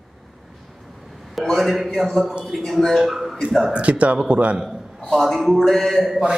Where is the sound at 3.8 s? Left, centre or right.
Right.